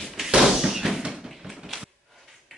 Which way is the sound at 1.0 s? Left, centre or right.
Centre.